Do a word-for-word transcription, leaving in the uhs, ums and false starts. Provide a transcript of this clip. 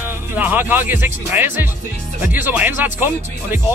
Der H K G sechsunddreißig, wenn die zum Einsatz kommt und ich